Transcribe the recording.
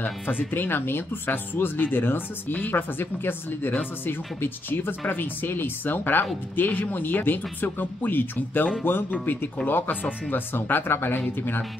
fazer treinamentos para suas lideranças e para fazer com que essas lideranças sejam competitivas para vencer a eleição, para obter hegemonia dentro do seu campo político. Então, quando o PT coloca a sua fundação para trabalhar em determinado